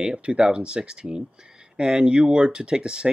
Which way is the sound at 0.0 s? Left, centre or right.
Right.